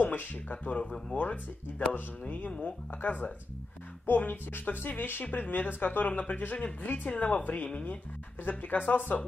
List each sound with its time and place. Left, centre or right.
0.0 s speech: left